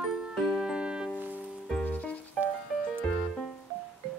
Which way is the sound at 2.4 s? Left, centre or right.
Centre.